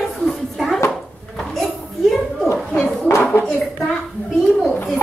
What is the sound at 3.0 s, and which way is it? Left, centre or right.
Speech, left.